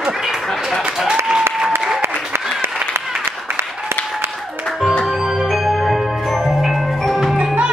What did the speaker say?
Rooting for you.